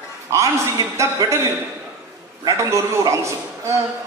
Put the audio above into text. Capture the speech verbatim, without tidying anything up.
ஆண் சிங்கம் தான் பெடல் இருக்கும். நடந்து வருவது ஒரு அம்சம்.